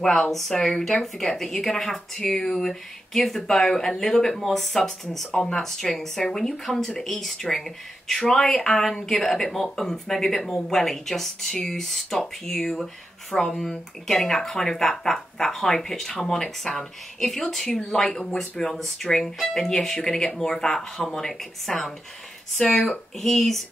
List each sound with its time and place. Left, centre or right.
0.0 s speech: centre
5.3 s speech: centre